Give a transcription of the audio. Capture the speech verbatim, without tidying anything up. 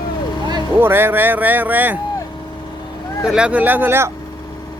โอ้แรงแรงแรงแรง ขึ้นแล้วขึ้นแล้วขึ้นแล้ว